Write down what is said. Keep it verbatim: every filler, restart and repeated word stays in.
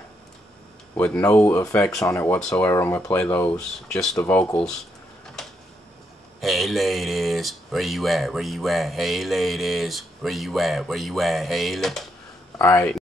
With no effects on it whatsoever. I'm gonna play those, just the vocals. Hey ladies, where you at? Where you at? Hey ladies, where you at? Where you at? Hey ladies. Alright.